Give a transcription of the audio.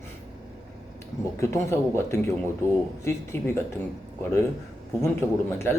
뭐 교통사고 같은 경우도 CCTV 같은 거를 부분적으로만 잘라.